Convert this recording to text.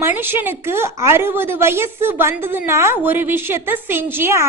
மனுஷனுக்கு 60 வயசு வந்ததுன்னா ஒரு விஷயத்த செஞ்சே.